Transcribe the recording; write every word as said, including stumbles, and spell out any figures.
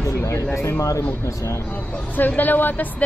Tapos may mga remote na siya. So, dalawa, tas.